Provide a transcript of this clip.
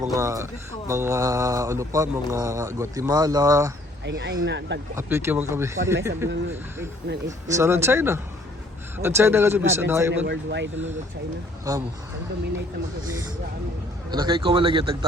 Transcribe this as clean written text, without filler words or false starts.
Mga ano pa, mga Guatemala. Ay na tag Apike man kami. Kuan may sab ng Sa China. Ang China nga bisan na man. Worldwide naman gud China. Amo. Ang dominate naman gud sa ano. Ano kay ko man lagi.